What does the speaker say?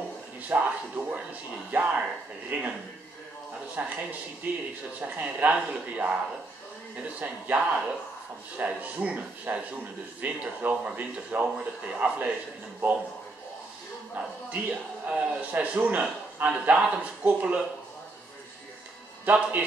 Die zaag je door en dan zie je jaarringen. Nou, dat zijn geen siderische, dat zijn geen ruimtelijke jaren. Nee, dat zijn jaren van seizoenen. Seizoenen, dus winter, zomer, winter, zomer. Dat kun je aflezen in een boom. Nou, die seizoenen aan de datums koppelen, dat is.